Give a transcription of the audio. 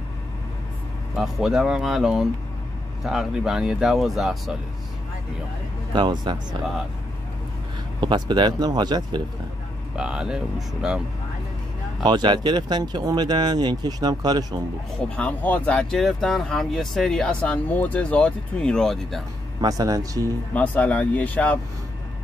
و خودم هم الان تقریبا یه 12 ساله میام. 12 ساله. بله. خب پس پدرتون هم حاجت گرفتن؟ بله، اوشونم حاجت گرفتن که اومدن، یعنی که ایشون هم کارشون بود؟ خب هم حاجت گرفتن، هم یه سری اصلا معجزاتی تو این راه دیدن. مثلا چی؟ مثلا یه شب.